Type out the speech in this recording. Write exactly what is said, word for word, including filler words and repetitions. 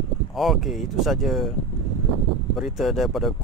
Okey, itu saja berita daripada.